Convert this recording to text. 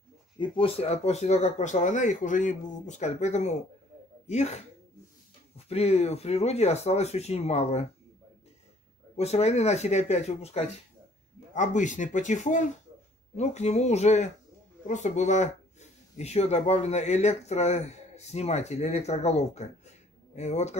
И после того, как прошла война, их уже не выпускали. Поэтому их в природе осталось очень мало. После войны начали опять выпускать обычный патефон, но к нему уже просто была еще добавлена электросниматель, электроголовка. Вот.